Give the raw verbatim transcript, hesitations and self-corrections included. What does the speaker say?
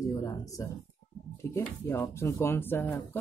Your answer. ठीक है, यह ऑप्शन कौन सा है आपका?